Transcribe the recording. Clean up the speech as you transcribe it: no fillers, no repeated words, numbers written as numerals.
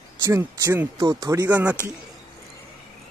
チュンチュンと鳥が鳴き。